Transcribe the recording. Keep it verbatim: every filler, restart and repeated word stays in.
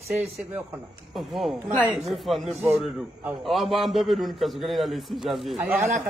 C I C B kɔnɔ. Ne fa, ne baw de don. An b'an bɛɛ bɛ don nin kaso kelen na le six janvier. Ayi, Ala ka.